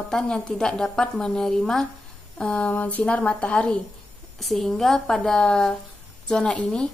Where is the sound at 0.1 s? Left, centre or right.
Centre.